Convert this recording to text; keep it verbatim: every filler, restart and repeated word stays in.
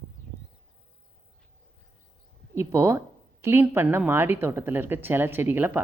இப்போது க்ளீன் பண்ண மாடி தோட்டத்தில் இருக்க சில செடிகளை பார்க்கலாம்.